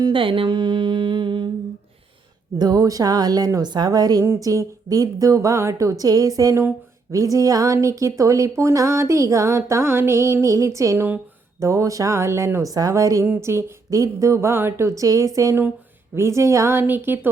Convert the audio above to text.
వందనం. దోషాలను సవరించి దిద్దుబాటు చేసెను, విజయానికి తొలి పునాదిగా తానే నిలిచెను. దోషాలను సవరించి దిద్దుబాటు చేసెను, విజయానికి.